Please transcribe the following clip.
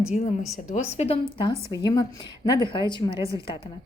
Ділимося досвідом та своїми надихаючими результатами.